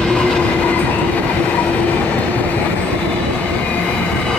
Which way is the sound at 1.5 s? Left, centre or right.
Left.